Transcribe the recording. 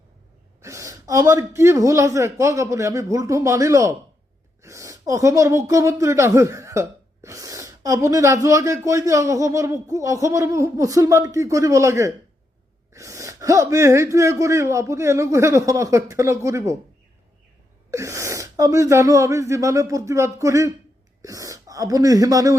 আমাৰ কি ভুল আছে কওক আপুনি, আমি ভুলটো মানি লওঁ। অসমৰ মুখ্যমন্ত্ৰী ডাঙৰীয়া, আপুনি ৰাজহুৱাকে কৈ দিয়ক অসমৰ মুছলমান কি কৰিব লাগে, আমি সেইটোৱে কৰিম। আপুনি এনেকৈ আৰু আমাক হত্যা নকৰিব। আমি জানো, আমি যিমানে প্ৰতিবাদ কৰিম আপুনি সিমানে।